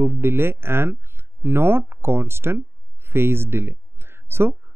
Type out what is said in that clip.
Delay and not constant phase delay. So